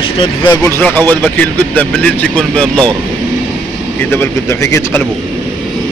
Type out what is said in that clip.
شفتوا هاد ال wagon الأزرق هو دابا كاين القدام، بالليل تيكون اللور، كاين دابا القدام حيت كيتقلبوا.